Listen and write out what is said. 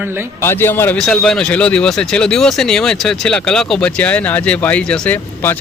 લઈ. આજે અમારા વિશાલભાઈનો છેલ્લો દિવસ છે. છેલ્લો દિવસ છે ને, એમાં છેલ્લા કલાકો બચ્યા છે ને આજે ભાઈ જશે પાછા.